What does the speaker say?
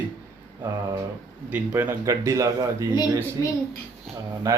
దీనిపైన గడ్డిలాగా అది వేసి.